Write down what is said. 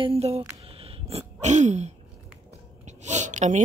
A mí.